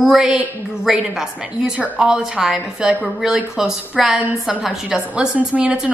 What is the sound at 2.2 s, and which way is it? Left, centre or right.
A woman's voice, centre.